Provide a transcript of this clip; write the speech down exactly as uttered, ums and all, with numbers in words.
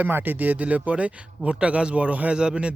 মাটি দিয়ে দিলে পরে ভুট্টা গাছ বড় হয়ে যাবে না।